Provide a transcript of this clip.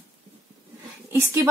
इसके